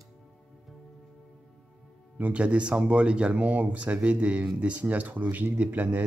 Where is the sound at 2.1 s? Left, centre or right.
Right.